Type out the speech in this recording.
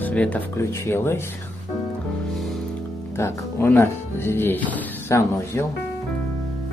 Света включилась. Так, у нас здесь санузел.